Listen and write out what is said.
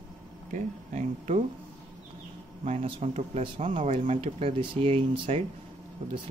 Okay, into minus 1 to plus 1. Now I will multiply the Ci inside, so this